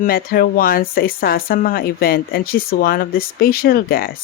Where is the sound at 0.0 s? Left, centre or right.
Left.